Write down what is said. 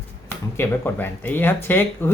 ผมเก็บไว้กด van ตีครับเช็ค